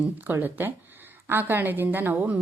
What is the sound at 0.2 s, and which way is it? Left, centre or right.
A woman's voice, right.